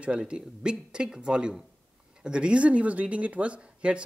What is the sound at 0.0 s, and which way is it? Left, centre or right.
Speech, centre.